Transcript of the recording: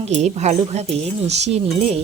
ভালোভাবে মিশিয়ে নিলে।